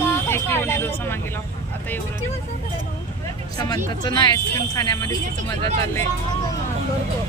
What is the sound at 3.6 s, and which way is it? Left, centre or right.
Speech, centre.